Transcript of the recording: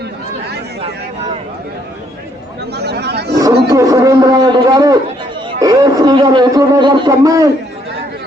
సుంకి సురేంద్రారెడ్డి గారు, ఏఎస్పీ గారు, విజయనగర్ కమాండ్.